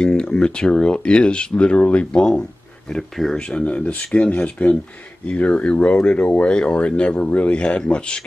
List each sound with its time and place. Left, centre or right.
0.0 s speech: centre
3.3 s speech: left